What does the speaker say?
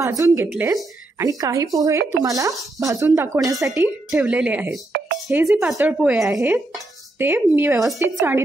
भाजून घेतलेत आणि काही पोहे तुम्हाला भाजून दाखवण्यासाठी ठेवलेले आहेत. हे जे पातळ पोहे आहेत ते मी व्यवस्थित चाळणीत.